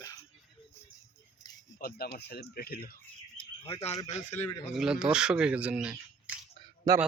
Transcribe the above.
বদ্দা আমার সেলিব্রিটি লোক। হয়তো আর সেলিব্রিটি। এগুলো দর্শকের জন্য। দাঁড়া।